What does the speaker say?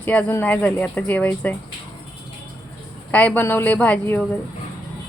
अजून नाही झाली, आता जेवायचं आहे. काय बनवले भाजी वगैरे?